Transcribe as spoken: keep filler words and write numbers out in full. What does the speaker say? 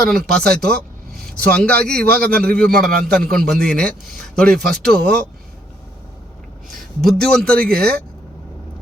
ನನಗೆ ಪಾಸ್ ಆಯಿತು. ಸೊ ಹಂಗಾಗಿ ಇವಾಗ ನಾನು ರಿವ್ಯೂ ಮಾಡೋಣ ಅಂತ ಅಂದ್ಕೊಂಡು ಬಂದಿದ್ದೀನಿ. ನೋಡಿ, ಫಸ್ಟು ಬುದ್ಧಿವಂತರಿಗೆ.